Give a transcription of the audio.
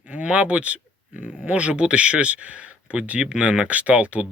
Мабуть, може бути щось подібне на кшталт.